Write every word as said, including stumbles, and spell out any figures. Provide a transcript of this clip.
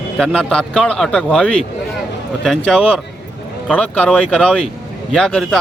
त्यांना तात्काळ अटक व्हावी व त्यांच्यावर कडक कारवाई करावी याकरिता.